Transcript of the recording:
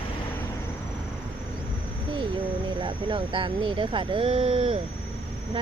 ที่อยู่นี่ล่ะพี่น้องตามนี่เด้อค่ะเด้อ